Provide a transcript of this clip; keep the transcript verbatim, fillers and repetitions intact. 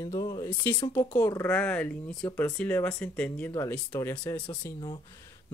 Sí es un poco rara el inicio, pero sí le vas entendiendo a la historia. O sea, eso sí, no.